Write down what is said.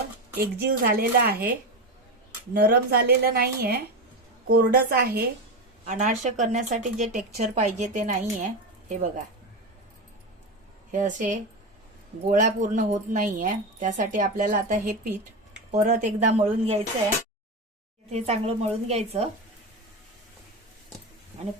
एकजीव झालेलं आहे, नरम झालेलं नाहीये, कोरडंच आहे. अनारसे करण्यासाठी जे टेक्स्चर पाहिजे ते नाहीये. हे बघा, हे असे गोळा पूर्ण होत नाहीये. त्यासाठी आपल्याला आता हे पीठ परत एकदा मळून घ्यायचं आहे. ते चांगलं मळून घ्यायचं आणि.